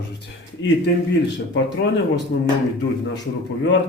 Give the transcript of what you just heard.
І тим більше патрони в основному йдуть на шуруповерт.